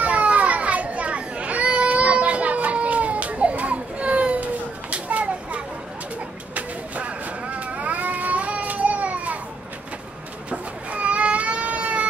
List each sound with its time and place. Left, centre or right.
0.0 s children playing: right
6.5 s vehicle: right
10.5 s baby cry: right